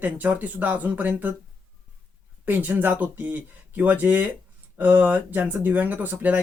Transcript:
त्यांच्यावरती सुद्धा अजूनपर्यंत पेन्शन जात होती किंवा ज्यांचं दिव्यांगत्व संपलेलं आहे.